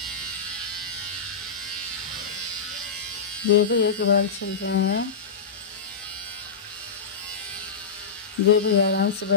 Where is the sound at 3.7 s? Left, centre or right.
Left.